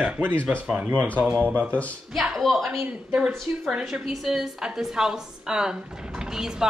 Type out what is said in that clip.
Yeah, Whitney's best find. You want to tell them all about this? Yeah, well, I mean, there were two furniture pieces at this house. These